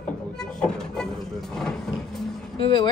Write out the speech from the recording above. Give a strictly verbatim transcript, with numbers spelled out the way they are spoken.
Move this shit up a little bit more. Move it where?